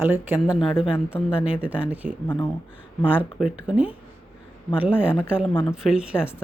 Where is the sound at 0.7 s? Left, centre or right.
Centre.